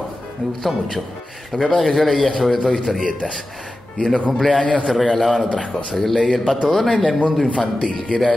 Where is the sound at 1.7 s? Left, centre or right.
Centre.